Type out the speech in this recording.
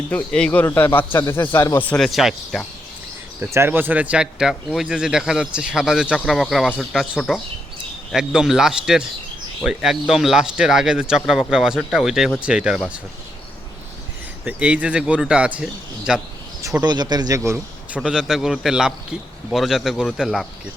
কিন্তু এই গরুটায় বাচ্চা দিয়েছে 4 বছরে 4টা। তো 4 বছরে 4টা, ওই যে দেখা যাচ্ছে সাদা যে চকরা বকরা বাছুরটা ছোট, একদম লাস্টের, ওই একদম লাস্টের আগে যে চকরা বকরা বাছুরটা, ওইটাই হচ্ছে এইটার বাছুর। তো এই যে গরুটা আছে, যা ছোট জাতের যে গরু, ছোট জাতের গরুতে লাভ কি, বড় জাতের গরুতে লাভ কি?